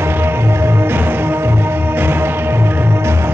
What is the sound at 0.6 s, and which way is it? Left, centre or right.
Music, right.